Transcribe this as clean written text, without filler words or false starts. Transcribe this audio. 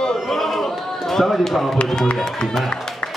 Salva de palmas para os moleque, né?